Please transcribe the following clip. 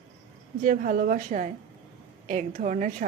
যে ভালোবাসায় এক ধরনের।